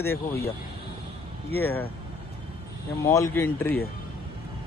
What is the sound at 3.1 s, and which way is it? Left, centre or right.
Speech, centre.